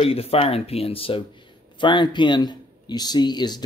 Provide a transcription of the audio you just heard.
You the firing pin. So firing pin you see is